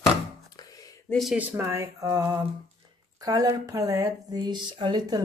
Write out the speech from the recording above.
This is my color palette. This a little